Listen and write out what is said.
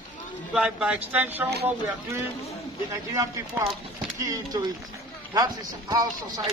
By extension, what we are doing, the Nigerian people are key into it. That is how society.